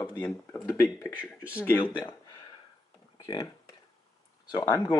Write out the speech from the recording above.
of the big picture, just scaled down. Okay, so I'm going.